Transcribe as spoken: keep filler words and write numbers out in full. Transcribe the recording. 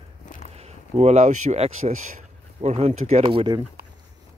Who allows you access or hunt together with him.